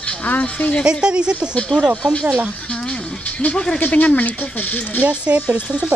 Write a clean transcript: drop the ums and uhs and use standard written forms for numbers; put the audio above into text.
Ah, sí, ya sé. Esta dice tu futuro, cómprala. Ajá. No puedo creer que tengan manitos aquí, güey. Ya sé, pero están súper.